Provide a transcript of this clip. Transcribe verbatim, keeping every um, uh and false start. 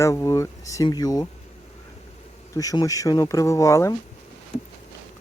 В сім'ю, ту, що ми щойно прививали.